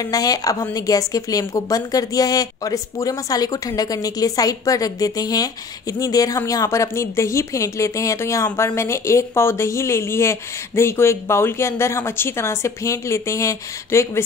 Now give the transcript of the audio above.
करना है। अब हमने गैस के फ्लेम को बंद कर दिया है और इस पूरे मसाले को ठंडा करने के लिए साइड पर रख देते हैं। इतनी देर हम यहाँ पर अपनी दही फेंट लेते हैं। तो यहाँ पर मैंने 1 पाव दही ले ली है। दही को एक बाउल के अंदर हम अच्छी तरह से फेंट लेते हैं। तो एक